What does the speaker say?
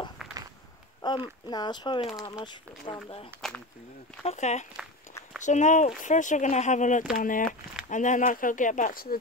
No, it's probably not that much down there. Okay. So now, first we're gonna have a look down there, and then I can get back to the